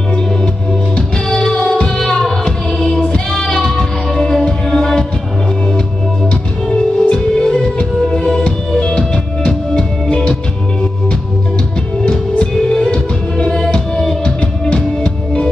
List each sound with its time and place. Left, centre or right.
0.9 s music: centre
6.7 s music: centre
12.0 s music: centre